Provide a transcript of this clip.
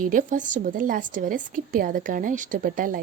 Video first മുതൽ last വരെ skip ചെയ്യാതെ കാണാൻ. ഇഷ്ടപ്പെട്ടാൽ ലൈക്ക്.